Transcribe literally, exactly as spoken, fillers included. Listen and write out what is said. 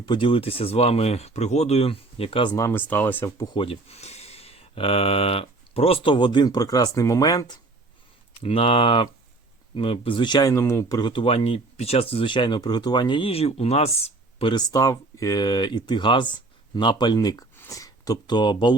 Поділитися з вами пригодою, яка з нами сталася в поході. Е, просто в один прекрасний момент на звичайному приготуванні, під час звичайного приготування їжі у нас перестав е, іти газ на пальник. Тобто балон.